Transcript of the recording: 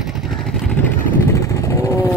โอ้